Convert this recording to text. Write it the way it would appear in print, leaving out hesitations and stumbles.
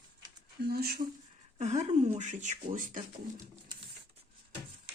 Нашу гармошечку ось таку.